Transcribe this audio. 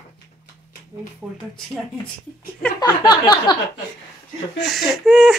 ମୁଁ ଫଟୋ ଠିଆ ହେଇଛି।